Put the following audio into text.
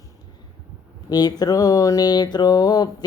પિતૃની તૃપ્તિ.